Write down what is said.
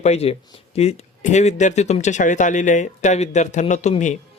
पाहिजे की हे विद्यार्थी तुमच्या शाळेत आलेले आहे, त्या विद्यार्थ्यांना तुम्ही.